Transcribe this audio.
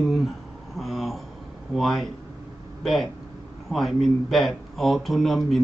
White, bad. White mean bad. Autumnum mean.